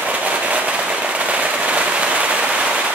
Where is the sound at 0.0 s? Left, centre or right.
Right.